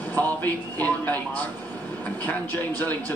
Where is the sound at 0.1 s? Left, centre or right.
Left.